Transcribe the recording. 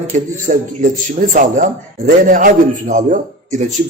Kendi içsel iletişimini sağlayan RNA virüsünü alıyor. İletişim.